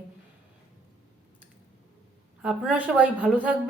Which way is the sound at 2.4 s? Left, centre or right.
Centre.